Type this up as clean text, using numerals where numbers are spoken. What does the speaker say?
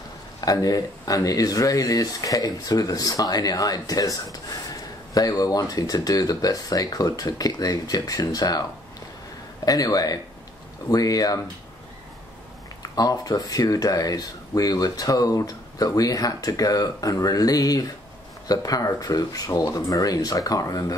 And the Israelis came through the Sinai Desert. They were wanting to do the best they could to kick the Egyptians out. Anyway, we after a few days, we were told that we had to go and relieve the paratroops or the Marines, I can't remember.